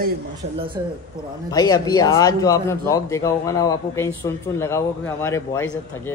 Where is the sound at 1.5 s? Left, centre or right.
Centre.